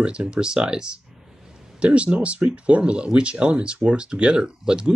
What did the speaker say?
And precise. There is no strict formula which elements work together, but good